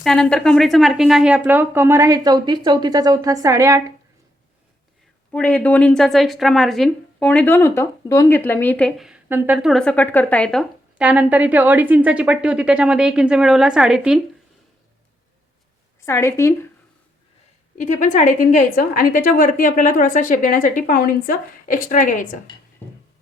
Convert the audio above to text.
त्यानंतर कमरेचं मार्किंग आहे आपलं. कमर आहे 34, चौतीचा चौथा 8.5. पुढे 2 इंचाचं एक्स्ट्रा मार्जिन, 1.75 होतं, 2 घेतलं मी इथे, नंतर थोडंसं कट करता येतं. त्यानंतर इथे 2.5 इंचाची पट्टी होती, त्याच्यामध्ये 1 इंच मिळवला, 3.5, 3.5, इथे पण 3.5 घ्यायचं आणि त्याच्यावरती आपल्याला थोडासा शेप देण्यासाठी 0.75 इंच एक्स्ट्रा घ्यायचं.